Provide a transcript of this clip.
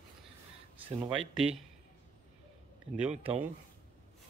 Você não vai ter, entendeu? Então,